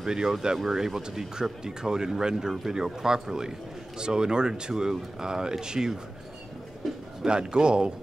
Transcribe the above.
Video that we're able to decrypt, decode, and render video properly. So in order to achieve that goal,